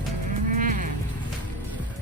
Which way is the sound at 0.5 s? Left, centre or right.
Right.